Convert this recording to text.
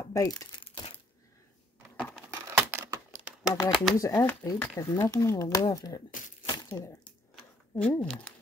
Bait. Not that I can use it as bait because nothing will go after it. Stay there. Ooh.